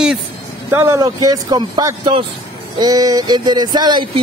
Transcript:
Todo lo que es compactos, enderezada y